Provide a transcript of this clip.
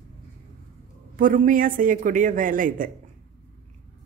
பொறுமையாக செய்யக்கூடிய வேலை இது.